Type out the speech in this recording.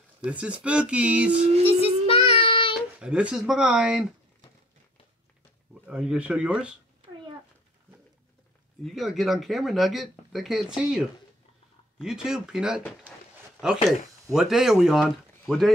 This is Spooky's. This is mine. And this is mine. Are you going to show yours? Hurry up. You got to get on camera, Nugget. They can't see you. You too, Peanut. Okay, what day are we on? What day?